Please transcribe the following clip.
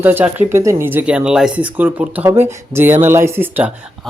চাকরি পেতে নিজেকে অ্যানালাইসিস করে পড়তে হবে, যে অ্যানালাইসিসটা।